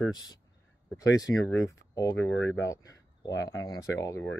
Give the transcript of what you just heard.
Replacing your roof, all they're worried about, well, I don't want to say all they're worried.